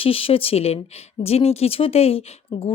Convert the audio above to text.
শিষ্য ছিলেন, যিনি কিছুতেই।